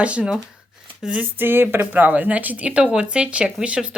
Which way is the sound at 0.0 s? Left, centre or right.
Right.